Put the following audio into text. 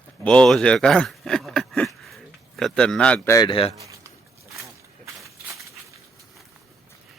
બહુ છે કા, ખતરનાક ટાઈટ છે.